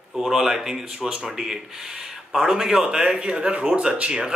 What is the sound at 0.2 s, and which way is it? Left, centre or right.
Speech, centre.